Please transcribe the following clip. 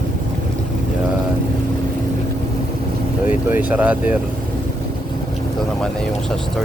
Yan. So ito ay sa rudder. Ito naman ay yung sa stern.